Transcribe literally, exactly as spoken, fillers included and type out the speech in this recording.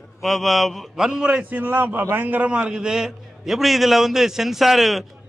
வ- வ- வன்முறை சீன்லாம் ப- பயங்கரமாக இருக்குது. எப்படி இதில் வந்து சென்சார்?